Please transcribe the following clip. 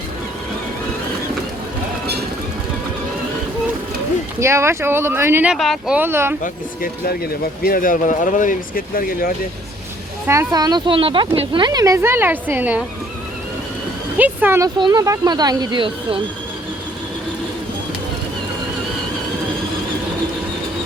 Yavaş oğlum, önüne bak oğlum. Bak bisikletliler geliyor. Bak bin hadi arabana. Arabana bin, bisikletliler geliyor hadi. Sen sağına soluna bakmıyorsun anne, mezarlar seni. Hiç sağına soluna bakmadan gidiyorsun.